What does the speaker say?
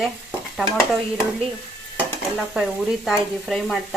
Tomato, ಈರುಳ್ಳಿ ಎಲ್ಲ fry ಹುರಿತಾ ಇದ್ದೀವಿ, ಫ್ರೈ ಮಾಡ್ತಾ.